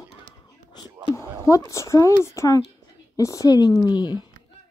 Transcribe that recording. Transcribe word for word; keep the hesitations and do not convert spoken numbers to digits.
What strange time is hitting me?